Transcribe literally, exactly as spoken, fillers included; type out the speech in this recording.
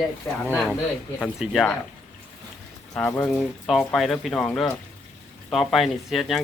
ไปอาบน้ำเลย เพิ่นสิย่าง ถ้าเบิ่งต่อไปเด้อพี่น้องเด้อ ต่อไปนี่สิเฮ็ดหยัง